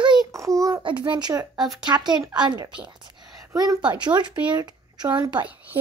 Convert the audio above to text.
Really Cool Adventure of Captain Underpants, written by George Beard, drawn by